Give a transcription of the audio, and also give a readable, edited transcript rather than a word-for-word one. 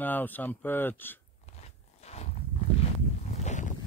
Now some birds.